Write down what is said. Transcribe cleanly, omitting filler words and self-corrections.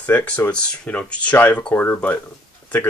Thick, so it's, you know, shy of a quarter, but thicker.